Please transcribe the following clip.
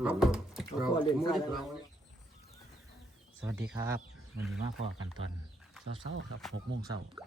สวัสดีครับวันนี้มาพอกันตอน เช้าๆครับ6 โมงเช้า